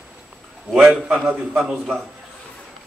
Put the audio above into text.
Huérfana de ufanos labios.